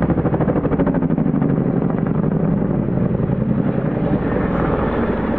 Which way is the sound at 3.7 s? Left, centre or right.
Left.